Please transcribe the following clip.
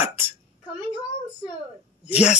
Coming home soon. Yes.